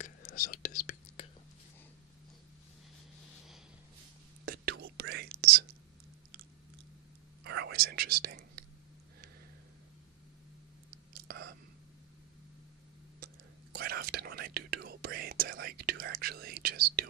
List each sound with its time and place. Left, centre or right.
0.0 s whispering: left
4.5 s whispering: right
7.4 s whispering: right
11.1 s whispering: right
13.7 s whispering: right